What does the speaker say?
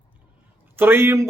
അത്രയും.